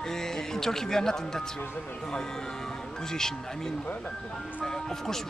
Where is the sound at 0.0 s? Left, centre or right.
Centre.